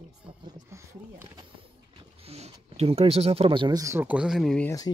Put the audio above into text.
Porque está fría. Yo nunca he visto esas formaciones rocosas en mi vida así.